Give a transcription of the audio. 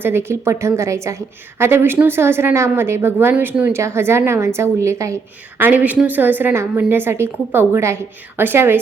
देखील पठण करायचं आहे. आता विष्णू सहस्रनाममध्ये भगवान विष्णूंच्या 1000 नावांचा उल्लेख आहे आणि विष्णू सहस्रनाम म्हणण्यासाठी खूप अवघड आहे. अशा वेळेस.